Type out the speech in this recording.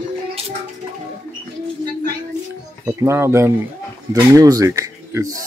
But now then the music is.